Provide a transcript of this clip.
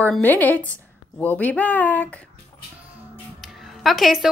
Minutes. We'll be back. Okay, so